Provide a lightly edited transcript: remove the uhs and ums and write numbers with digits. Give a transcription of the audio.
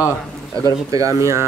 Ó, agora eu vou pegar a minha.